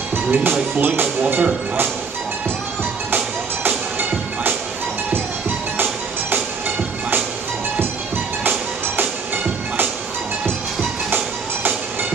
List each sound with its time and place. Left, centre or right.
0.1 s speech: right
3.1 s music: right
8.5 s music: right
11.1 s music: right